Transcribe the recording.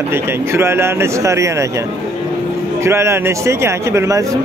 Ekan, kuraklarni chiqargan ekan. Kuraklar nechta ekan aka, bilmaysizmi?